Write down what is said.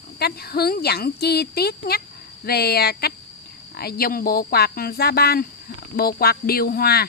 Cách hướng dẫn chi tiết nhất về cách dùng bộ quạt Japan, bộ quạt điều hòa.